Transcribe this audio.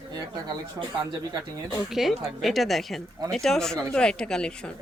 এই একটা collection panjabi cutting এর। ওকে, এটা দেখেন, এটাও সুন্দর একটা কালেকশন।